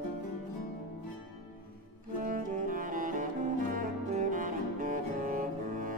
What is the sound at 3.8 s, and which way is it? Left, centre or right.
Double bass, right.